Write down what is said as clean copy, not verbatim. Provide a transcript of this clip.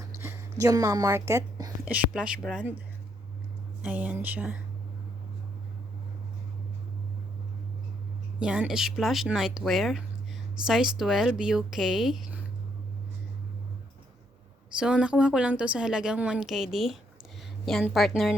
Jumma Market, Splash brand. Ayan siya. Yan, Splash Nightwear. Size 12 UK. So, nakuha ko lang to sa halagang 1 KD. Yan, partner.